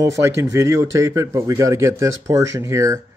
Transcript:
If I can videotape it, but we got to get this portion here.